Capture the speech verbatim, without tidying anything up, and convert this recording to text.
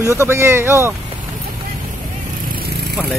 YouTube iki, yo. Wah, lah.